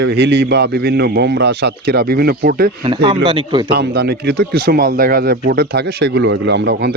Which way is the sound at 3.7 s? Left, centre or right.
Right.